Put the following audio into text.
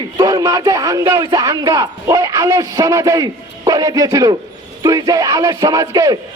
তোর মার যে হাঙ্গা হয়েছে হাঙ্গা, ওই আলের সমাজেই করে দিয়েছিল। তুই যে আলের সমাজকে